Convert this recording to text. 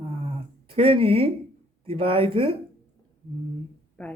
20 divide